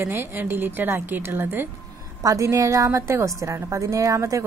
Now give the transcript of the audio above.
Deleted ആക്കിയിട്ടുള്ളത് 17-ാമത്തെ question ആണ്. 17-ാമത്തെ.